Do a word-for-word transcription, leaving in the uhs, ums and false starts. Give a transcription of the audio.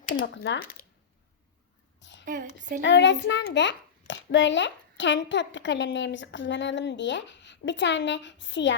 Gittim okula. Evet, Selim. Öğretmen de böyle kendi tatlı kalemlerimizi kullanalım diye bir tane siyah.